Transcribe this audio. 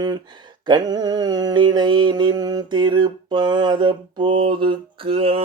கண்ணிணை நின் திருப்பாதப் போதுக்கு.